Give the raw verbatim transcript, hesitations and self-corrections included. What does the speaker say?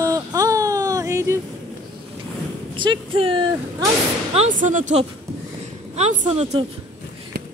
Aa, Elif çıktı. Al, al sana top. Al sana top.